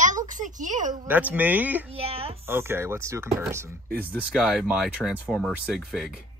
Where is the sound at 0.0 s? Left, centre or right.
Right.